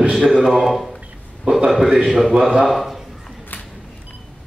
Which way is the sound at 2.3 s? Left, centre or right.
Centre.